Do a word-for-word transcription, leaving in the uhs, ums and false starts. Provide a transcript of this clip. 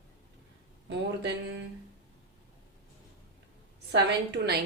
More than seven to nine.